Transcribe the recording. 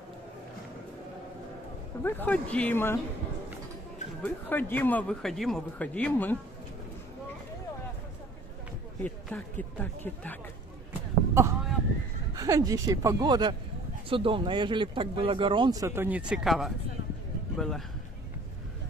Wychodzimy. Wychodzimy, wychodzimy, wychodzimy. I tak, i tak, i tak. O, dzisiaj pogoda cudowna. Jeżeli by tak było gorąco, to nie ciekawa była.